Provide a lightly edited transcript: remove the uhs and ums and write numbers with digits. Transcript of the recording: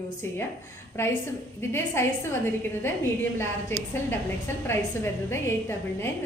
Use ചെയ്യാം. Price, ഇതിന്റെ size വന്നിരിക്കുന്നത് medium, large, XL, XXL. Price വരുന്നത് 899.